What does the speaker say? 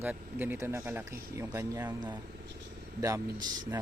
Ganito na kalaki yung kanyang damage na.